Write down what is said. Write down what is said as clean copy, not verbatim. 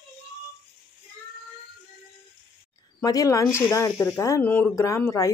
மதியம் லஞ்ச் தான் எடுத்திருக்கேன். 100 கிராம் ரைஸ்.